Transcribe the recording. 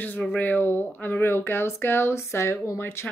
I'm a real girl's girl, so all my chat.